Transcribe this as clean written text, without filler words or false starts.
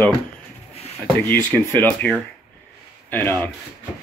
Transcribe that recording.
So I think these can fit up here, and.